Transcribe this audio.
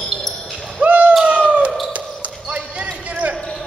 あ、いけるいける。